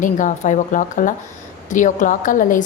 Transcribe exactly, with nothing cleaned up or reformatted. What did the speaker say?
ఇంకా ఫైవ్ ఓ క్లాక్ కల్లా, త్రీ ఓ క్లాక్ కల్లా లేచి.